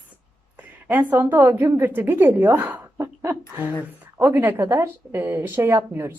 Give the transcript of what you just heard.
En sonunda o gümbürtü bir geliyor. Evet. O güne kadar şey yapmıyoruz.